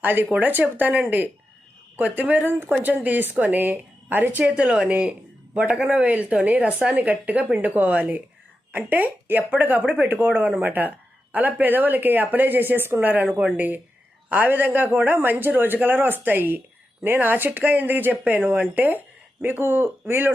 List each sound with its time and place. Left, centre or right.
0.0 s speech: right